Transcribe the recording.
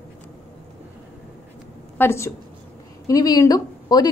വരച്ചു. ഇനി വീണ്ടും 1